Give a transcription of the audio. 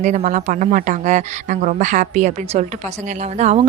இந்த மாதிரிலாம் பண்ண மாட்டாங்க, நாங்கள் ரொம்ப ஹாப்பி அப்படின்னு சொல்லிட்டு பசங்க எல்லாம் வந்து அவங்க.